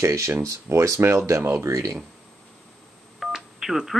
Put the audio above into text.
Voicemail demo greeting. To approve.